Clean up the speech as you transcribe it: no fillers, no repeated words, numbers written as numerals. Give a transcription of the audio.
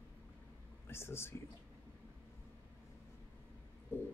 I still see you.